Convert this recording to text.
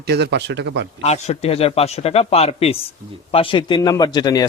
68,500 টাকা per piece. 68,500 টাকা per piece. পাশে 3 নাম্বার যেটা নিয়ে।